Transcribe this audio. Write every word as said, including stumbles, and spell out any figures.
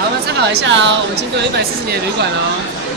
好，我们参考一下哦，我们经过一百四十年的旅馆哦。